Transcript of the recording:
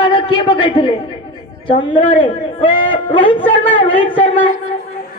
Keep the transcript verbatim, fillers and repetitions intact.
ପାଦ କିଏ ପକାଇଥିଲେ? ଚନ୍ଦ୍ରରେ ଓ ରୋହିତ ଶର୍ମା, ରୋହିତ ଶର୍ମା।